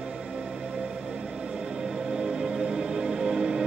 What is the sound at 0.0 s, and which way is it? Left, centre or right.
Music, right.